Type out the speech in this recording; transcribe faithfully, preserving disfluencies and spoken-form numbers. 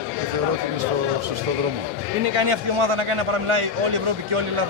Και θεωρώ ότι είναι στο σωστό δρόμο. Είναι ικανή αυτή η ομάδα να κάνει να παραμιλάει όλη η Ευρώπη και όλη η Ελλάδα;